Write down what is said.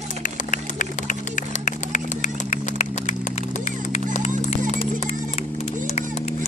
Also die Profis haben es vorgezeigt. Hier bei uns können Sie lernen, wie man.